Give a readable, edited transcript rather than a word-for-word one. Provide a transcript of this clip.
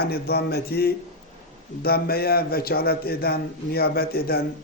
Ani dammeti, dammeye vekalet eden, niyabet eden.